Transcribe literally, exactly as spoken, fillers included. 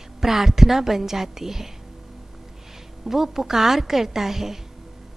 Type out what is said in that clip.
प्रार्थना बन जाती है। वो पुकार करता है।